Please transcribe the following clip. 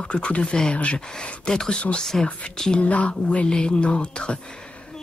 Que coup de verge, d'être son cerf qui là où elle est n'entre.